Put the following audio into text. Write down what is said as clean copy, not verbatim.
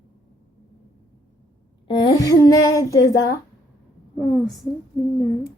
Ne ceza? Ne olsun bilmiyorum.